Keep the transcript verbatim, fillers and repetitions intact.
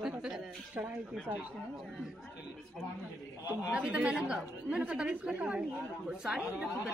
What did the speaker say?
चढ़ाई के हिसाब से है। अभी तो मैंने कहा मैंने कहा तभी खरीद ली है साड़ी।